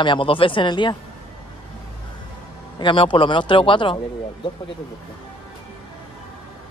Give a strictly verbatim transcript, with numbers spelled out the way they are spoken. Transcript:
Cambiamos dos veces en el día. He cambiado por lo menos tres o cuatro. Habría que llevar dos paquetes de estos.